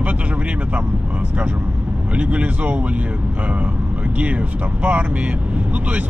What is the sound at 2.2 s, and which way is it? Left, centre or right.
Speech, right.